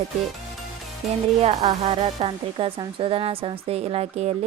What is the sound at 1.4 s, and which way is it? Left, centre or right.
Speech, centre.